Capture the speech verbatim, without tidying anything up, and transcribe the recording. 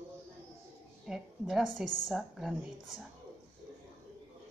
e della stessa grandezza.